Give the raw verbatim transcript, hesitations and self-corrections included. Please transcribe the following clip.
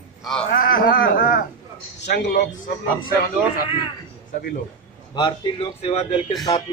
हाँ, संघ लोग, सब लोग हम सब लोग साथ में, सभी लोग भारतीय लोक सेवा दल के साथ।